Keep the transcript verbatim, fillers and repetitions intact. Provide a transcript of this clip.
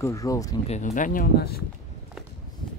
Желтенькое здание у нас.